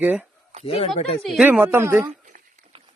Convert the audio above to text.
తీ మొత్తం తీ.